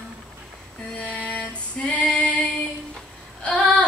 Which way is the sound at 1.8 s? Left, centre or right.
Left.